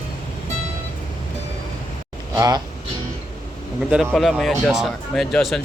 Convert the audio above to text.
Ah? Ang ganda rin pala, may adjustan.